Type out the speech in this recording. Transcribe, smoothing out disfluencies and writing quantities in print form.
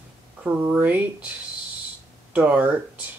Great start.